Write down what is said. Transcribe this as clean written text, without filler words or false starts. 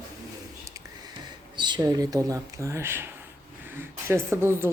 Şöyle dolaplar. Şurası buzdolabı.